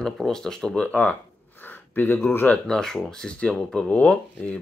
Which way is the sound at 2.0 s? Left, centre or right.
Left.